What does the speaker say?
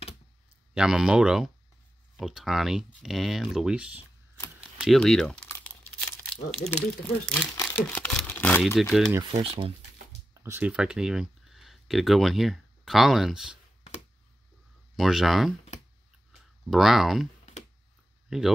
Yamamoto, Otani, and Luis Giolito. Well, didn't beat the first one. No, you did good in your first one. Let's see if I can even get a good one here. Collins. Morjan. Brown. There you go.